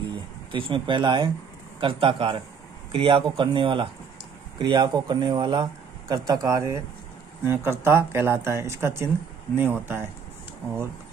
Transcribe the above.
तो इसमें पहला है कर्ता कारक, क्रिया को करने वाला, क्रिया को करने वाला कर्ता कार्य कर्ता कहलाता है, इसका चिन्ह नहीं होता है। और।